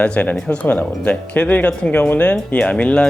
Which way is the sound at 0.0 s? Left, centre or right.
Centre.